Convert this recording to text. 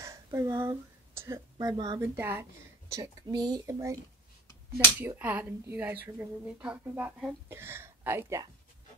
My mom and dad took me and my nephew Adam. Do you guys remember me talking about him? Yeah.